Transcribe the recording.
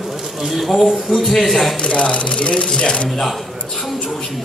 일보 후퇴 장기가 되기를 기대합니다. 참 좋으십니다.